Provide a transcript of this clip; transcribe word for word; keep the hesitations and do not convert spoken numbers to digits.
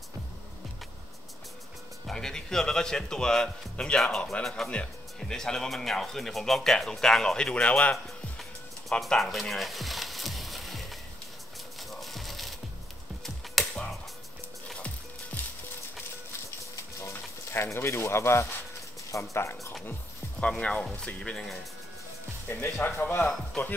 หลังจากที่เคลือบแล้วก็เช็ดตัวน้ำยาออกแล้วนะครับเนี่ยเห็นได้ชัดเลยว่ามันเงาขึ้นเดี๋ยวผมลองแกะตรงกลางออกให้ดูนะว่า ความต่างเป็นยังไง ว้าว ครับ ลองแทนเข้าไปดูครับว่า ความต่างของความเงาของสีเป็นยังไง เห็นได้ชัดครับว่าตัวที่